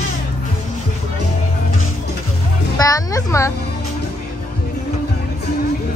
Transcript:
Beğendiniz mi?